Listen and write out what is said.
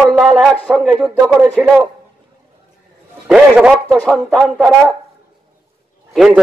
লাল একসঙ্গে যুদ্ধ করেছিল, দেশভক্ত সন্তান তারা। কিন্তু